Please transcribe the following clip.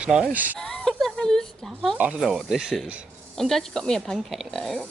Nice. What the hell is that? I don't know what this is. I'm glad you got me a pancake though.